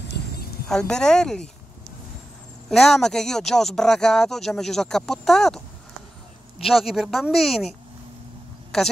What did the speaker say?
Alberelli, le amache che io già ho sbracato, già mi ci sono accappottato, giochi per bambini,